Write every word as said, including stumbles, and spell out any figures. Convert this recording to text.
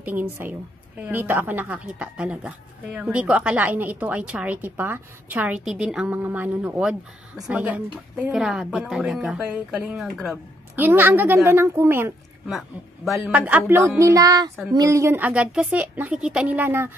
Tingin sa'yo. Kaya Dito ako nakakita talaga. Kaya Hindi ko akalain na ito ay charity pa. Charity din ang mga manunood. Mas Ayan, Kaya grabe talaga. panoorin Niyo kay Kalingap Rab. Yun nga ang gaganda ng comment. Ma, Balman Pag-upload nila, Santos. Million agad. Kasi nakikita nila na.